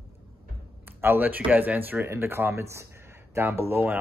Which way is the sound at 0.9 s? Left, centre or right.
Right.